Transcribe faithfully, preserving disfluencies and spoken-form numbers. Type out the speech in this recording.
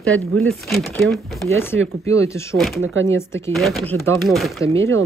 Опять были скидки. Я себе купила эти шорты, наконец-таки. Я их уже давно как-то мерила.